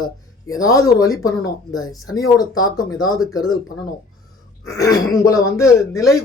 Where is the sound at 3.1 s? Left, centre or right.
Left.